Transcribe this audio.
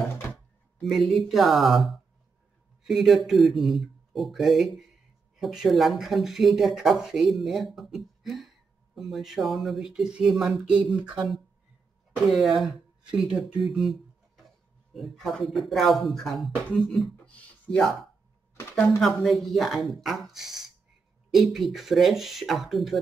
Melitta Filtertüten. Okay, ich habe schon lange keinen Filterkaffee mehr. Mal schauen, ob ich das jemand geben kann, der Filtertüten Kaffee gebrauchen kann. Ja, dann haben wir hier ein Axe Epic Fresh 48.